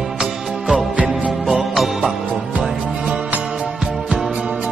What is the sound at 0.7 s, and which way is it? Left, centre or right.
Music, right.